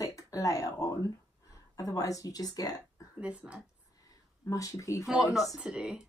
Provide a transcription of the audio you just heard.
Thick layer on, otherwise you just get this mess. Mushy pea face. What not to do.